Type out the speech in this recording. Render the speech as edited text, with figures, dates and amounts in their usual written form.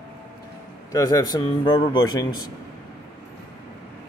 Does have some rubber bushings.